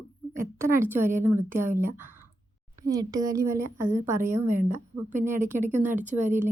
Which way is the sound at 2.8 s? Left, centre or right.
Centre.